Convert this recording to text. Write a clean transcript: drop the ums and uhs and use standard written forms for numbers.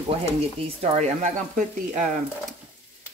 Go ahead and get these started. I'm not going to put the